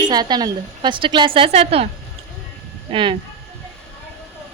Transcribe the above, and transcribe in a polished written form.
ಸಾತಣಂದು first ಕ್ಲಾಸಾ ಸಾತು? ಹಾಂ.